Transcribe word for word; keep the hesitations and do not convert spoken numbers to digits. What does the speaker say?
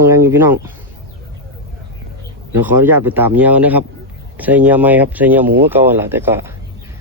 แรงอยู่พี่น้อง เดี๋ยวขออนุญาตไปตามเงียกันนะครับ ใส่เงียไหมครับใส่เงียหมูก็เก่าหั่นล่ะแต่ก็